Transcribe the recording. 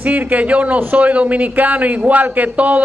Decir que yo no soy dominicano igual que todos.